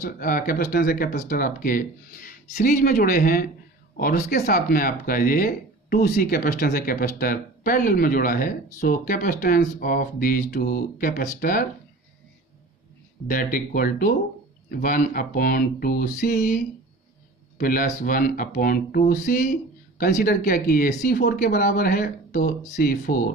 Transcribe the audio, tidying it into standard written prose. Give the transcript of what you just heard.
Capacitance के capacitor आपके series में जुड़े हैं और उसके साथ में आपका ये 2C capacitance के कैपेसिटर पैरेलल में जुड़ा है। So capacitance of these two capacitor that equal to 1 upon 2C plus 1 upon 2C। Consider किया कि ये C4 के बराबर है तो C4।